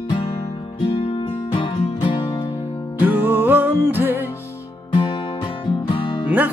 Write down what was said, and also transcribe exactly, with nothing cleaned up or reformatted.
Du und ich. Nach